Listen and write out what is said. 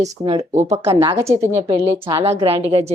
చేసుకున్నాడు. ఓ పక్క నాగచైతన్య పెళ్లి చాలా గ్రాండ్ గా.